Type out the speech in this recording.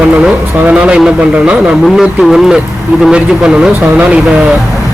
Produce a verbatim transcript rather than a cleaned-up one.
பண்ணணும். ஸோ அதனால் என்ன பண்ணுறேன்னா, நான் முந்நூற்றி ஒன்று இது மெர்ஜ் பண்ணணும். ஸோ அதனால் இதை.